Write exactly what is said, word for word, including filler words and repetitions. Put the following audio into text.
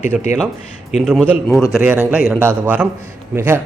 தொட்டியெல்லாம் இன்று முதல் நூறு திரையரங்கில் இரண்டாவது வாரம் மிக.